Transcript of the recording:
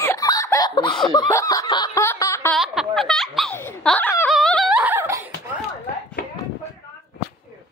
Let me see. Well, let Dad put it on YouTube.